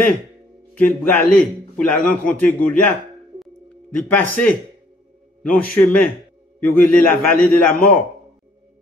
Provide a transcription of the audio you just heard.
Ke l prale pou l al rankontre Golyat, li pase nan yon chemen yo rele la vallée de la mort.